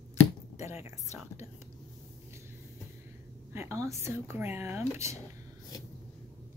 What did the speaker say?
That I got stocked up. I also grabbed